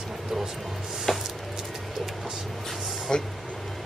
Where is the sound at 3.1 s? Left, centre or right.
Left.